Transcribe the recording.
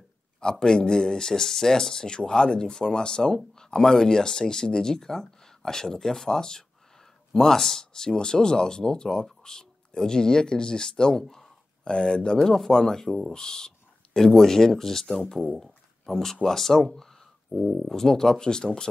Aprender esse excesso, essa enxurrada de informação, a maioria sem se dedicar, achando que é fácil. Mas, se você usar os nootrópicos, eu diria que eles estão, da mesma forma que os ergogênicos estão para a musculação, os nootrópicos estão para o seu